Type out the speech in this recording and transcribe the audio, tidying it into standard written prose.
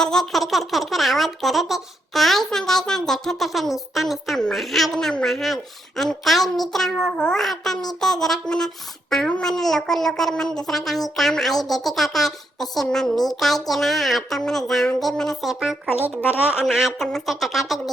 खरखर खरखर आवाज करत आहे. काय सांगायचा, जठ तठ निसता निसता महाग ना महाग. आणि काय मित्र हो हो, आता मी तर जरा म्हण पाहू म्हण लवकर लवकर म्हण दुसरा काही काम आई देते का काय. तसे मग मी काय केला, आता म्हण जाऊन दे म्हण स्वयंपाक खोलीत बरं. आणि आता मस्त टकाटक.